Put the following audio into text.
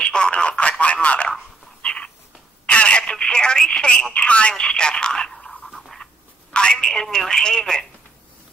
This woman looked like my mother. And at the very same time, Stefan, I'm in New Haven.